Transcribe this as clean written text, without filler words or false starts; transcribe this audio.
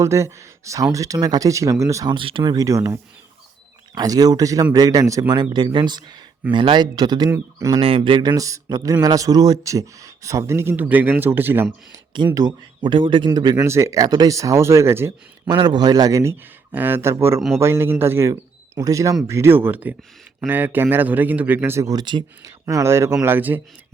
বলতে সাউন্ড সিস্টেমের কাছেই ছিলাম, কিন্তু সাউন্ড সিস্টেমের ভিডিও নয়। আজকে উঠেছিলাম ব্রেক ড্যান্সে, মানে ব্রেক ড্যান্স মেলায় যতদিন, মানে ব্রেক ড্যান্স যতদিন মেলা শুরু হচ্ছে সব দিনই কিন্তু ব্রেক ড্যান্সে উঠেছিলাম। কিন্তু উঠে উঠে কিন্তু ব্রেক ড্যান্সে এতটাই সাহস হয়ে গেছে, মানে আর ভয় লাগেনি। তারপর মোবাইল নিয়ে কিন্তু আজকে উঠেছিলাম ভিডিও করতে, মানে ক্যামেরা ধরে কিন্তু ব্রেক ড্যান্সে ঘুরছি, মানে আলাদা এরকম লাগছে।